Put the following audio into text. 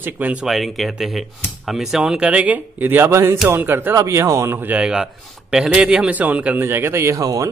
Sequence wiring कहते हैं। हम इसे ऑन करेंगे, यदि अब हम इसे ऑन करते हैं तो अब यह ऑन हो जाएगा। पहले यदि हम इसे ऑन करने जाएंगे तो यह ऑन।